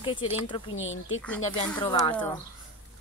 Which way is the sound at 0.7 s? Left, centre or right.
Left.